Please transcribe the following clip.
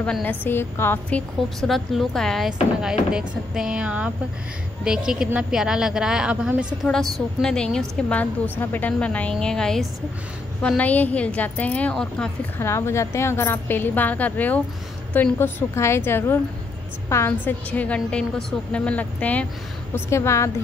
बनने से ये काफ़ी खूबसूरत लुक आया है इसमें गाइस, देख सकते हैं आप। देखिए कितना प्यारा लग रहा है। अब हम इसे थोड़ा सूखने देंगे, उसके बाद दूसरा पैटर्न बनाएंगे गाइस, वरना ये हिल जाते हैं और काफ़ी ख़राब हो जाते हैं। अगर आप पहली बार कर रहे हो तो इनको सुखाए ज़रूर, 5 से 6 घंटे इनको सूखने में लगते हैं। उसके बाद।